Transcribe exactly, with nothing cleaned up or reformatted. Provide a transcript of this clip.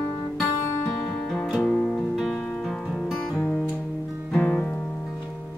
(no speech)